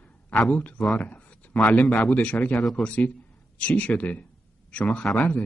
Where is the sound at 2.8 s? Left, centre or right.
Left.